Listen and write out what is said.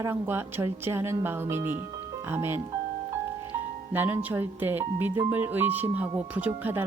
사랑과 절제하는 마음이니. 아멘. 나는 절대 믿음을 의심하고 부족하다.